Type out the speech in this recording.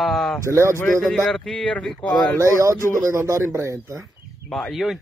Cioè, lei oggi volete doveva andare. Allora, divertirvi qua è il posto lei oggi giusto. doveva andare in Brenta? Ma io.